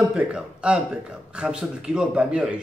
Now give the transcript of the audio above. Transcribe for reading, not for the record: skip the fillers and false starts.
Impeccable impeccable. 5 الكيلو 420.